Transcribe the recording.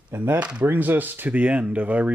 And that brings us to the end of our